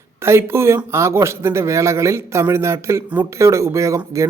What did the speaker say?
തൈപ്പൂയം ആഘോഷത്തിന്റെ വേളകളിൽ തമിഴ്നാട്ടിൽ മുട്ടയുടെ ഉപയോഗം.